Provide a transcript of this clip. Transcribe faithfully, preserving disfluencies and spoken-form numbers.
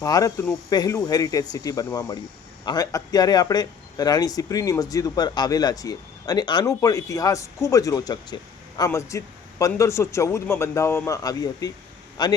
ભારતનું પહેલું heritage city બનવા મળ્યું. આ અત્યારે આપણે રાણી સિપ્રીની મસ્જિદ ઉપર આવેલા છીએ અને આનો પણ ઇતિહાસ ખૂબ જ રોચક છે. આ મસ્જિદ પંદરસો ચૌદમાં બંધાવવામાં આવી હતી અને.